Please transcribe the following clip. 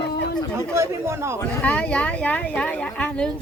เอาถ้วยพี่มนต์ออกนะ ยะยะยะยะอ่ะหนึ่ง